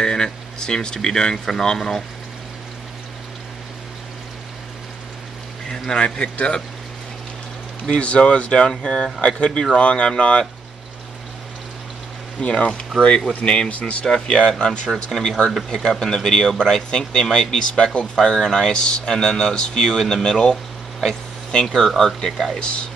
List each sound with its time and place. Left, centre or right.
0.0 s speech: centre
5.7 s speech: left
7.8 s speech: left
12.4 s speech: left
14.0 s speech: left
22.6 s speech: left